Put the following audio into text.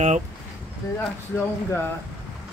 No. That's longer.